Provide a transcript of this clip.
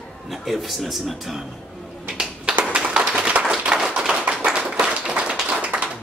Na 35,000.